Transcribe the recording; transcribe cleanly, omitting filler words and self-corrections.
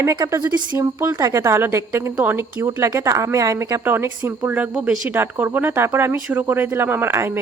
মেকআপটা যদি সিম্পল থাকে তাহলে দেখতে কিন্তু অনেক কিউট লাগে। তা আমি আই মেকআপটা অনেক সিম্পল রাখবো, বেশি ডাট করবো না। তারপর আমি শুরু করে দিলাম আমার আই।